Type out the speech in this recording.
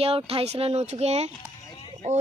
28 run हो चुके हैं। और।